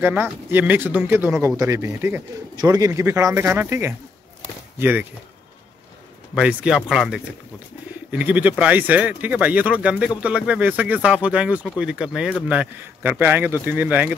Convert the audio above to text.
करना, ये मिक्स दुम के दोनों कबूतर ये भी हैं, ठीक है। छोड़ के इनकी भी खड़ान दिखाना, ठीक है। ये देखिए भाई, इसकी आप खड़ान देख सकते हो कबूतर। इनकी भी जो प्राइस है, ठीक है भाई, ये थोड़ा गंदे कबूतर लग रहे हैं, वैसे ये साफ हो जाएंगे, उसमें कोई दिक्कत नहीं है। जब नए घर पे आएंगे 2-3 दिन रहेंगे।